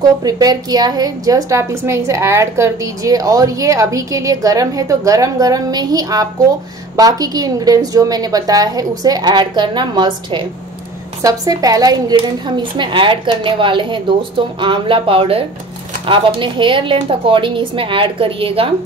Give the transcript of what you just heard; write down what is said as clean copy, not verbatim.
को प्रिपेयर किया है, जस्ट आप इसमें इसे ऐड कर दीजिए। और ये अभी के लिए गर्म है तो गरम गरम में ही आपको बाकी की इंग्रेडिएंट्स जो मैंने बताया है उसे ऐड करना मस्ट है। सबसे पहला इंग्रेडिएंट हम इसमें ऐड करने वाले हैं दोस्तों आंवला पाउडर। आप अपने hair length according इसमें ऐड करिएगा।